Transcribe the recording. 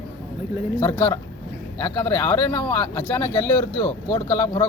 ಸರ್ಕಾರ. ಯಾಕಂದ್ರೆ ಯಾರೇ ನಾವು ಅಚಾನಕ್ ಎಲ್ಲೇ ಇರ್ತೀವೋ, ಕೋರ್ಟ್ ಕಲಾಪ ಹೊರಗೆ.